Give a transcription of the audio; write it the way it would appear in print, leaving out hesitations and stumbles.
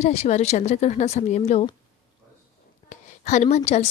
రాశి వారు చంద్రగ్రహణ సమయంలో హనుమాన్ చాలీసా.